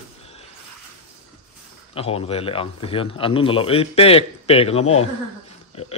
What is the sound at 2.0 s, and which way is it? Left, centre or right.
Speech, centre.